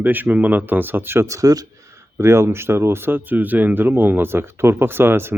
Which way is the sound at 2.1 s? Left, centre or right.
Right.